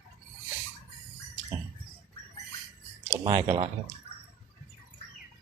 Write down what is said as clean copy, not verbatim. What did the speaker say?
ต้นไม้ก็หลายครับ